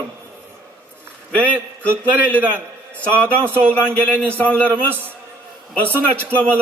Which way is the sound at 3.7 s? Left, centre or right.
Centre.